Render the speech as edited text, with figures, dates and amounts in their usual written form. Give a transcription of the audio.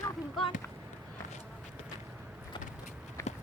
ลงถุงก่อน.